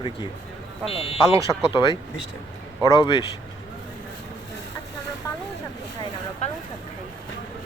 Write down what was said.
কি পালং শাক কত ভাই? 20 টাকা। ওরাও 20। আচ্ছা, আমরা পালং শাক তো খাই না, আমরা পালং শাক খাই।